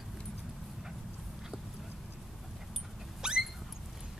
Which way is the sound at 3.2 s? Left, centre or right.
Centre.